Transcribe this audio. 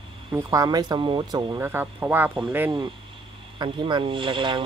มีความไม่ smooth สูงนะครับ เพราะว่าผมเล่น อันที่มันแรงๆ